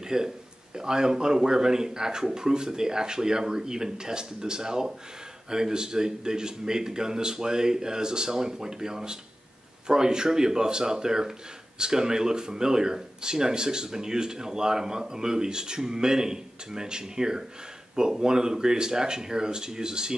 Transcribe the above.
Hit. I am unaware of any actual proof that they actually ever even tested this out. I think they just made the gun this way as a selling point, to be honest. For all you trivia buffs out there, this gun may look familiar. C96 has been used in a lot of movies, too many to mention here. But one of the greatest action heroes to use a